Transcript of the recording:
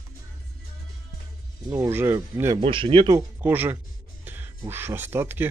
Ну, уже у меня больше нету кожи. Уж остатки.